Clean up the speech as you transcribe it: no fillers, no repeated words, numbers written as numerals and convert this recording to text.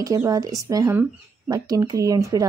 के बाद इसमें हम बाकी इंग्रेडिएंट्स भी डाल।